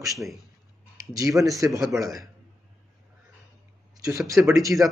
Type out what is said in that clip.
कुछ नहीं। जीवन इससे बहुत बड़ा है। जो सबसे बड़ी चीज़ आप।